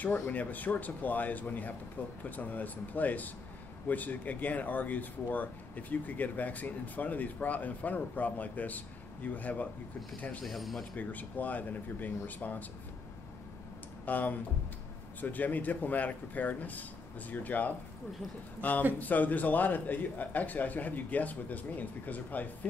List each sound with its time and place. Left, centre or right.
0.3 s speech: left
10.4 s speech: centre
11.0 s speech: left
14.0 s speech: left